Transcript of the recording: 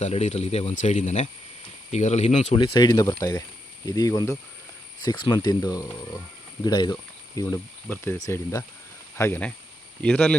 Already ಇದರಲ್ಲಿದೆ ಒಂದು ಸೈಡಿಂದನೇ. ಈಗ ಅದರಲ್ಲಿ ಇನ್ನೊಂದು ಸುಳಿ ಸೈಡಿಂದ ಬರ್ತಾಯಿದೆ. ಇದೀಗ ಒಂದು 6 ಮಂತಿಂದು ಗಿಡ ಇದು, ಈ ಒಂದು ಬರ್ತಿದೆ ಸೈಡಿಂದ. ಹಾಗೆಯೇ ಇದರಲ್ಲಿ.